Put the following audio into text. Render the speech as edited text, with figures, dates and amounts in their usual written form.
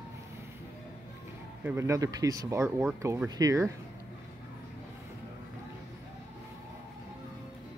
We have another piece of artwork over here.